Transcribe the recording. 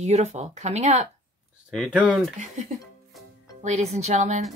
Beautiful. Coming up. Stay tuned. Ladies and gentlemen,